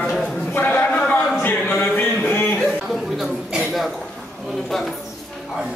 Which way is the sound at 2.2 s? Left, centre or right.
Left.